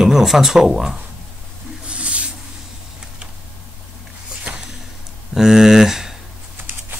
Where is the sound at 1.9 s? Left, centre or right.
Right.